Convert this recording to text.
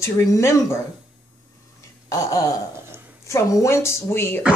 To remember from whence we